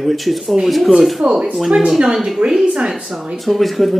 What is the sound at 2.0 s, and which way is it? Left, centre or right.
Speech, right.